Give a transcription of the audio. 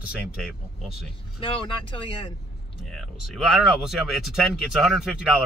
The same table. We'll see. No, not until the end. Yeah, we'll see. Well, I don't know. We'll see. It's a $150.